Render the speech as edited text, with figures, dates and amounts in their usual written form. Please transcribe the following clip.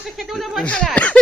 খেতেও দেবো থালায়।